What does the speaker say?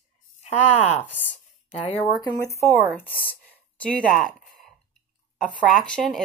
Halves. Now you're working with fourths. Do that. A fraction